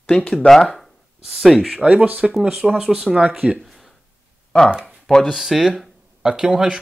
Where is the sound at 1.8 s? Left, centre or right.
Right.